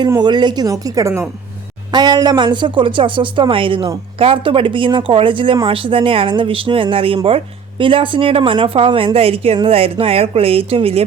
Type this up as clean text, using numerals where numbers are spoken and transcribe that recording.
മുകളിലേക്ക് നോക്കിക്കിടന്നു. അയാളുടെ മനസ്സ് കുറച്ച് അസ്വസ്ഥമായിരുന്നു. കാർത്തു പഠിപ്പിക്കുന്ന കോളേജിലെ മാഷ് തന്നെയാണെന്ന് വിഷ്ണു എന്നറിയുമ്പോൾ വിലാസിനിയുടെ മനോഭാവം എന്തായിരിക്കും എന്നതായിരുന്നു അയാൾക്കുള്ള ഏറ്റവും വലിയ.